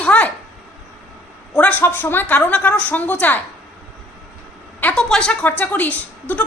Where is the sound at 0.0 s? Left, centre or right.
Centre.